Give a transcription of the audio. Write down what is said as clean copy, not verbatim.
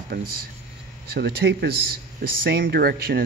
Happens. So the tape is the same direction.